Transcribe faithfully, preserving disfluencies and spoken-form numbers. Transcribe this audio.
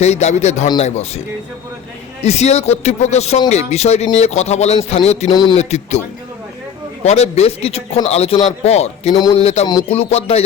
সেই দাবিতে ধর্নায় বসে। ইসিএল কর্তৃপক্ষের সঙ্গে বিষয়টি নিয়ে কথা বলেন স্থানীয় তৃণমূল নেতৃত্ব। পরে বেশ কিছুক্ষণ আলোচনার পর তৃণমূল নেতা মুকুল উপাধ্যায়।